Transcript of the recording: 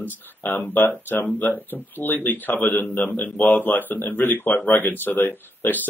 But they're completely covered in wildlife and really quite rugged. So they